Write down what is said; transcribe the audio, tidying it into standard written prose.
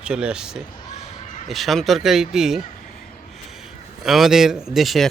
চলে আসছে। এই শাম তরকারিটি আমাদের দেশে।